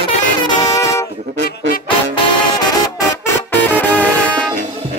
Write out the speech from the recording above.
(no speech)